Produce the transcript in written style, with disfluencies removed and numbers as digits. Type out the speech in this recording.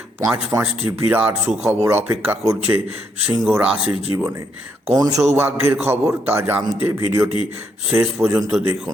পাঁচটি বিরাট সুখবর অপেক্ষা করছে সিংহ রাশির জীবনে। কোন সৌভাগ্যের খবর তা জানতে ভিডিওটি শেষ পর্যন্ত দেখুন।